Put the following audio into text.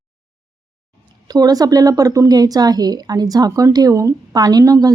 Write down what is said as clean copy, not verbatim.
थोडंसं आपल्याला परतून घ्यायचं आहे आणि झाकण ठेवून पाणी न घालता.